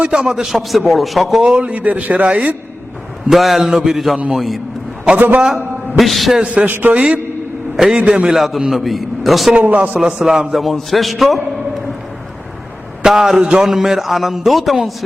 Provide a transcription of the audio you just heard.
তো আমাদের সবচেয়ে বড়, সকল ঈদের সেরা ঈদ দয়াল নবীর জন্ম ঈদ, অথবা বিশ্বের শ্রেষ্ঠ ঈদ ঈদে মিলাদুন্নবী। রাসূলুল্লাহ সাল্লাল্লাহু আলাইহি সাল্লাম যেমন শ্রেষ্ঠ, তার জন্মের আনন্দও তেমন।